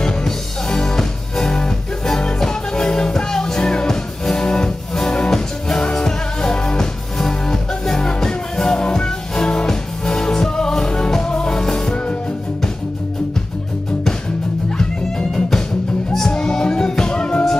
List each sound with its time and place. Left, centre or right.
0.0 s music: centre
14.8 s music: centre